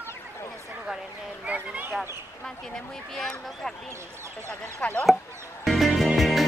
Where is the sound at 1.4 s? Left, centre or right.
Right.